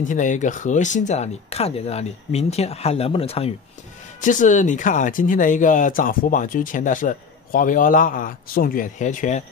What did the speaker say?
今天的一个核心在哪里？看点在哪里？明天还能不能参与？其实你看啊，今天的一个涨幅榜居前的是华为欧拉啊、送卷铁拳。